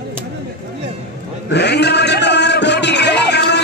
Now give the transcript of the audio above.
రెండవ జత వారు పోటీకి.